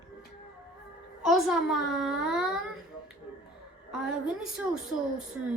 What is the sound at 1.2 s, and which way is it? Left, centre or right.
A woman's voice, centre.